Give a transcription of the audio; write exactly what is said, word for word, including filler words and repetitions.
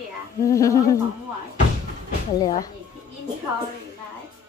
Liệu.